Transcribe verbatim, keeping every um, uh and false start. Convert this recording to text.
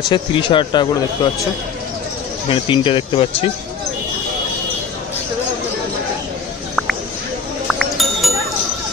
আছে তিরিশ হাজার টাকা করে দেখতে পাচ্ছ। এখানে তিনটে দেখতে পাচ্ছি।